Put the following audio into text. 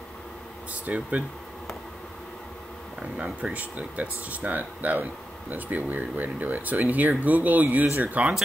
Stupid. I'm pretty sure like that's just not, that would just be a weird way to do it. So in here, Google user content.